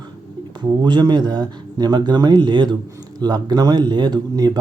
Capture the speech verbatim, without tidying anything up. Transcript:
పూజ మీద నిమగ్నమై లేదు, లగ్నమై లేదు. నీ.